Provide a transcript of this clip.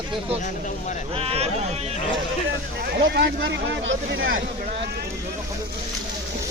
Hello, 5 મારી 5 બદરીનાથ.